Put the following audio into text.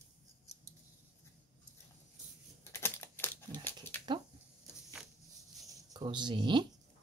Un archetto così.